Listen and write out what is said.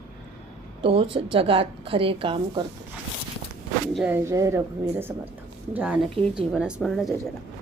तोच जगात खरे काम करतो. जय जय रघुवीर समर्थ. जानकी जीवन स्मरण जय जय राम.